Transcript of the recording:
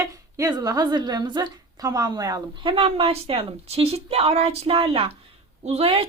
Yazılı hazırlığımızı tamamlayalım. Hemen başlayalım. Çeşitli araçlarla uzaya